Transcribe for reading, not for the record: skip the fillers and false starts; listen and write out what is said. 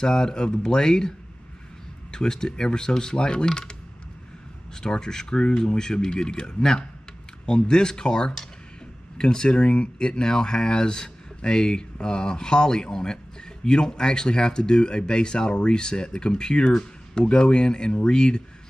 Side of the blade, twist it ever so slightly, start your screws, and we should be good to go. Now, on this car, considering it now has a Holley on it, you don't actually have to do a base idle reset. The computer will go in and read